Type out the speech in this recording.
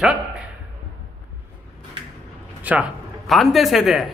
자, 반대 세대.